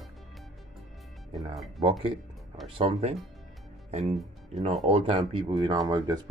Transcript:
In a bucket or something. And you know, old time people, we normally just